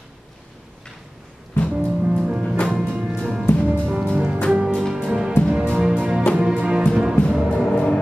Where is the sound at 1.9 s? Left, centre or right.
Right.